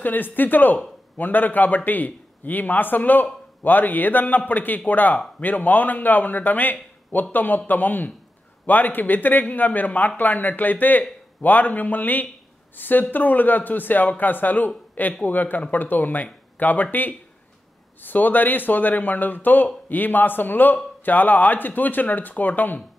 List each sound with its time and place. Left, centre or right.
0.0 s a man's voice: left